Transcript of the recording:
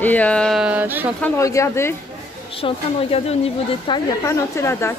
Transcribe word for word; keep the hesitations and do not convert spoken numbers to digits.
Et euh, je suis en train de regarder, je suis en train de regarder au niveau des tailles, il n'y a pas noté la date.